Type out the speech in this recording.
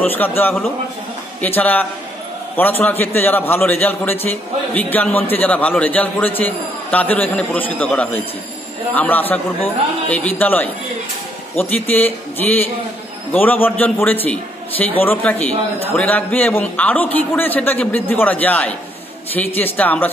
পুরস্কার দেওয়া হলো। এছাড়া পড়াশোনার ক্ষেত্রে যারা ভালো রেজাল্ট করেছে, বিজ্ঞান মঞ্চে যারা ভালো রেজাল্ট করেছে, তাদেরও এখানে পুরস্কৃত করা হয়েছে। আমরা আশা করব এই বিদ্যালয় অতীতে যে গৌরব অর্জন করেছে সেই গৌরবটাকে ধরে রাখবে এবং আরও কি করে সেটাকে বৃদ্ধি করা যায় সেই চেষ্টা আমরা।